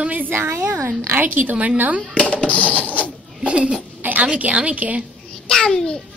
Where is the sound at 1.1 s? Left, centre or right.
Right.